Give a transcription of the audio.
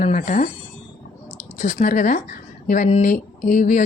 అనమాట. చూస్తున్నారు కదా, ఇవన్నీ ఇవి.